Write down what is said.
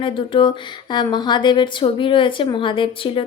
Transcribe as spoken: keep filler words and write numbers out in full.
দুটো মহাদেবের ছবি রয়েছে, মহাদেব ছিল।